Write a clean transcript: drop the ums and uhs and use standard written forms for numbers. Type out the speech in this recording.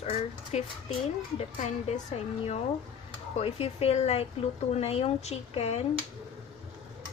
Or 15, depende sa inyo. Kung if you feel like luto na yung chicken.